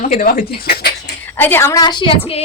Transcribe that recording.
আমাকে দেওয়া হয়েছে। এই যে আমরা আসি আজকে।